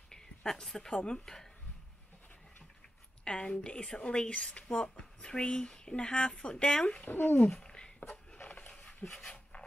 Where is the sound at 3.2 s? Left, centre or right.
Centre.